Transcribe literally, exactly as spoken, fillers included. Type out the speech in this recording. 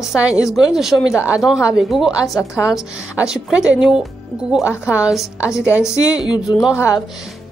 Sign is going to show me that I don't have a Google Ads account. I should create a new Google account. As you can see, you do not have.